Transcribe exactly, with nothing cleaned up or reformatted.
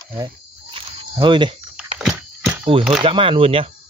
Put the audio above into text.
Đấy. Hơi này. Ui, hơi dã man luôn nhá.